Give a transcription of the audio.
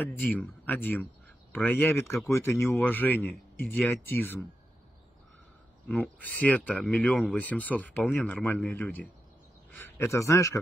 Один проявит какое-то неуважение, идиотизм. Ну, все это 1 800 000 вполне нормальные люди. Это знаешь, как?